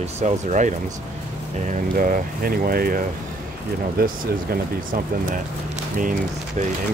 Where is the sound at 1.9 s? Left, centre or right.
Right.